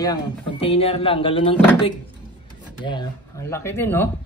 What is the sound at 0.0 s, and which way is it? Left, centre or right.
Speech, centre.